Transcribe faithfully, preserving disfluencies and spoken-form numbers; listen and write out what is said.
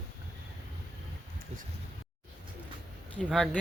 কি ভাগ্যে।